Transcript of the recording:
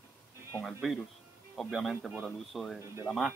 con el virus, obviamente por el uso de la máscara.